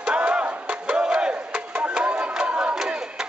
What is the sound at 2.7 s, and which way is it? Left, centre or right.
Battle cry, centre.